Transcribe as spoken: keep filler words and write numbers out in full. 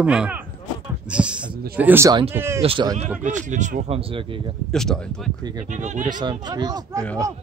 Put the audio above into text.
Das ist Also der erste Eindruck. Erster Eindruck. Letzte, letzte Woche haben sie ja gegen, Erster Eindruck. gegen, gegen Rüdesheim gespielt. Ja.